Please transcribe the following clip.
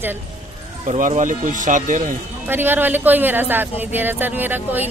परिवार वाले कोई साथ दे रहे हैं? परिवार वाले कोई मेरा साथ नहीं दे रहा सर, मेरा कोई।